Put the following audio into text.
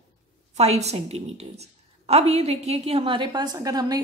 5 centimetres. अब ये देखिए कि हमारे पास अगर हमने